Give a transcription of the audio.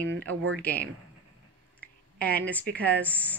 A word game. And it's because